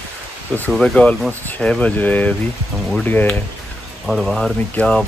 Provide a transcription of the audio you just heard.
तो सुबह का ऑलमोस्ट 6 बज रहे हैं अभी, हम उठ गए हैं और बाहर में क्या।